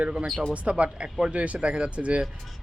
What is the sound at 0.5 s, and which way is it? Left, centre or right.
Speech, right.